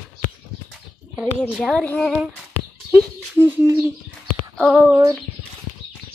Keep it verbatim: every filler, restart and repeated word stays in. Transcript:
अभी हम जा रहे हैं और।